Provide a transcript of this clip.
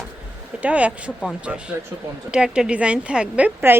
এটাও 150। মাত্র 150। এটা একটা ডিজাইন থাকবে, প্রাইস।